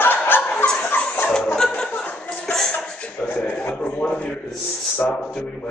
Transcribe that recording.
Okay, number one here is stop doing my